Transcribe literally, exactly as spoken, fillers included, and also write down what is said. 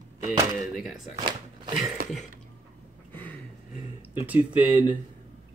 And they kinda suck. They're too thin.